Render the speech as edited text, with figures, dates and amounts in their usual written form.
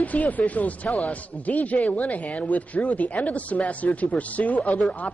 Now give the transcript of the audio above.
UT officials tell us DJ Linehan withdrew at the end of the semester to pursue other